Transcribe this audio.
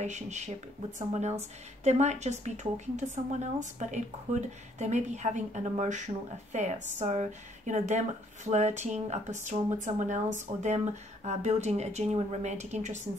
Relationship with someone else. They might just be talking to someone else, but they may be having an emotional affair. So, you know, them flirting up a storm with someone else, or them building a genuine romantic interest in